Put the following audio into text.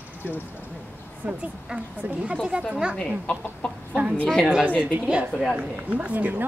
必要ですからね。 8月のね、パッパッパッパンみたいな感じでできりゃそれはね。いますけど。